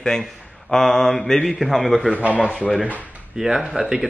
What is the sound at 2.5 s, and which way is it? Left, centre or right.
Speech, left.